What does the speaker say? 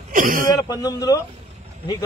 2019లో నీకు.